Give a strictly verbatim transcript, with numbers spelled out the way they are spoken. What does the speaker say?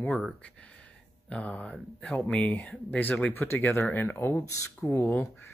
Work uh, helped me basically put together an old school.